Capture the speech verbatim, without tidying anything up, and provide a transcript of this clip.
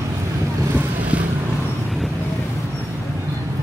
(no speech)